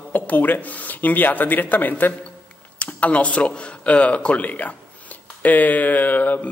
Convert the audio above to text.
Oppure inviata direttamente al nostro collega.